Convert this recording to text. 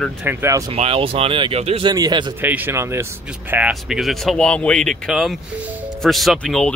110,000 miles on it. I go, if there's any hesitation on this, just pass, because it's a long way to come for something older.